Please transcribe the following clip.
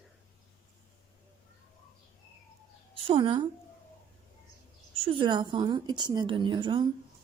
Sonra şu zürafanın içine dönüyorum.